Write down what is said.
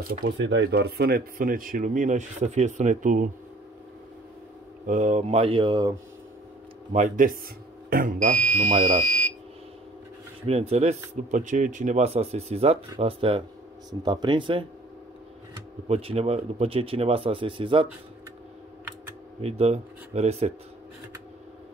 Să poți să-i dai doar sunet, sunet și lumină și să fie sunetul mai des, da? Nu mai rar. Și bineînțeles, după ce cineva s-a sesizat, astea sunt aprinse, după ce cineva s-a sesizat, îi dă reset.